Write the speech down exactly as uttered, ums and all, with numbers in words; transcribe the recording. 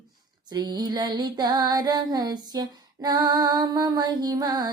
శ్రీలలితా రహస్య నామ మహిమా.